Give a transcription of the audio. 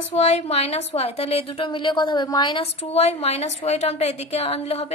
Y minus Y, তাহলে এই দুটো মিলিয়ে কত হবে? Minus two y, minus two y টার্মটা এদিকে আনলে হবে।